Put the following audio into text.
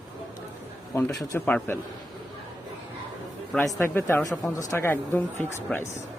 Contrast হচ্ছে purple. Price থাকবে 1350 টাকা, একদম ফিক্সড প্রাইস।